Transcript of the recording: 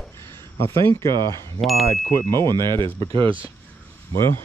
I think why I'd quit mowing that is because, well,